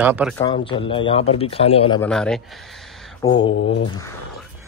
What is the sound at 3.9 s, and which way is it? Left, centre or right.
Speech, centre.